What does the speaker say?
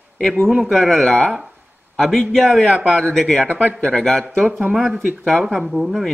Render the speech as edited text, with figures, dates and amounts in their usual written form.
ඒ පුහුණු කරලා අවිජ්ජා ව්‍යාපාද දෙක යටපත් කරගත්තොත් සමාධි ශික්ෂාව සම්පූර්ණ වෙනවා.